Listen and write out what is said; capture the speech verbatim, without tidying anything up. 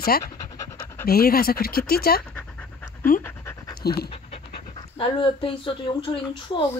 자, 매일 가서 그렇게 뛰자. 응? 난로 옆에 있어도 용철이는 추워.